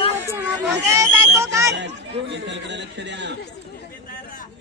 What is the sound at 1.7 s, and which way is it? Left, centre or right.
Speech, right.